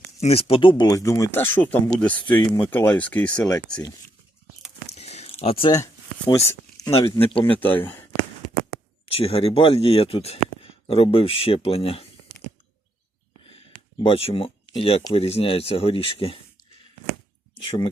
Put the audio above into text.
Не сподобалось, думаю, та що там буде з цієї Миколаївської селекції. А це ось навіть не пам'ятаю, чи Гарібальді я тут робив щеплення. Бачимо, як вирізняються горішки, що.